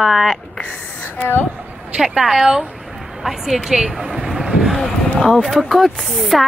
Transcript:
Bikes. L. Check that. L. I see a Jeep. Oh, for God's sake.